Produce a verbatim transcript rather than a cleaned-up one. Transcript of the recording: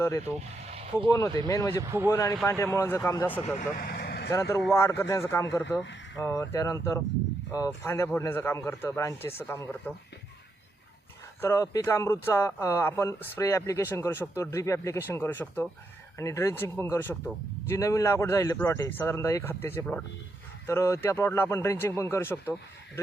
येतो, फुगवण होते. मेन म्हणजे फुगवण आणि पांढऱ्या मुळांचं काम जास्त करतं. त्यानंतर वाढ करण्याचं काम करतं, अ, त्यानंतर अ, फांद्या फोडण्याचं काम करतं, ब्रांचेसचं काम करतं. तर पीक अमृतचा अ, आपण स्प्रे ॲप्लिकेशन करू शकतो, ड्रीप ॲप्लिकेशन करू शकतो आणि ड्रेंचिंग पण करू शकतो. जी नवीन लागवड झालेले प्लॉट आहे, साधारणतः एक हप्त्याचे प्लॉट, तर त्या प्लॉटला आपण ड्रेंचिंग पण करू शकतो.